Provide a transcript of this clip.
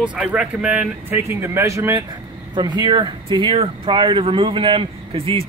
I recommend taking the measurement from here to here prior to removing them, because these